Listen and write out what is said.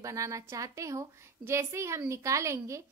बनाना चाहते हो। जैसे ही हम निकालेंगे।